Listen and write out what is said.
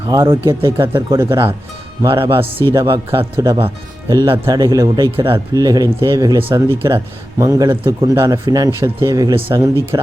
ஆரோக்கியத்தை கர்த்தர் கொடுக்கிறார். மரபா சீடபா காத்துடபா. எல்லா தடைகளை உடைக்கிறார். பிள்ளைகளின் தேவைகளை சந்திக்கிறார். மங்களத்துக்குண்டான ஃபினான்ஷியல் தேவைகளை சந்திக்கிறார்.